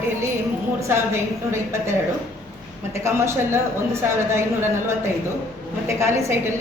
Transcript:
ಇಲ್ಲಿ 3822 ಮತ್ತು ಕಮರ್ಷಿಯಲ್ 1545 ಮತ್ತು ಖಾಲಿ ಸೈಟಲ್ಲಿ.